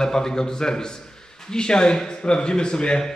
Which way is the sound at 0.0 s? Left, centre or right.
Centre.